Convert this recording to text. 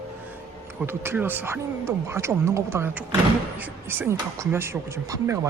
이거 노틸러스 할인도 뭐 아주 없는 것보다 그냥 조금 있으니까 구매하시려고 지금 판매가.